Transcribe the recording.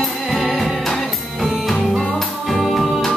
Anymore.